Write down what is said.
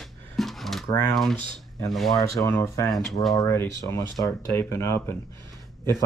Our grounds and the wires going to our fans, we're all ready. So I'm gonna start taping up, and if